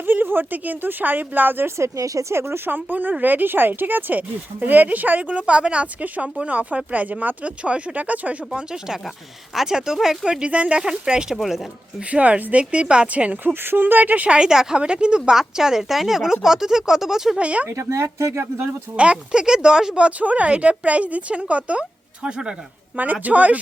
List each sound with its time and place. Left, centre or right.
0.0 s speech: right
1.7 s speech: right
2.6 s speech: right
8.5 s speech: centre
10.4 s speech: right
11.3 s speech: centre
11.9 s speech: right
13.4 s speech: right
14.3 s speech: centre
17.3 s speech: right
17.7 s speech: right
18.9 s speech: right
20.1 s speech: right
23.2 s speech: right